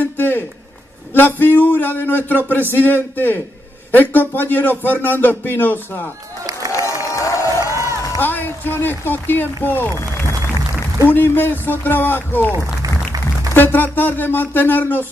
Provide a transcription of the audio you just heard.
La figura de nuestro presidente, el compañero Fernando Espinoza. Ha hecho en estos tiempos un inmenso trabajo de tratar de mantenernos.